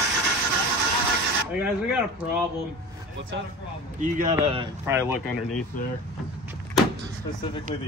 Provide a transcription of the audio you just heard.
Hey guys, we got a problem. What's up? You gotta probably look underneath there. Specifically the